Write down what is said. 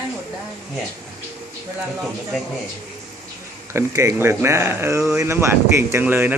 หดได้ เนี่ย เวลา เป็นตุ่มเล็กๆนี่ คนเก่งลึกนะเอ้ยน้ำหวานเก่งจังเลยนะ